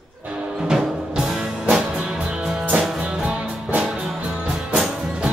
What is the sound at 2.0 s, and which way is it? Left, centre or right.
Music, right.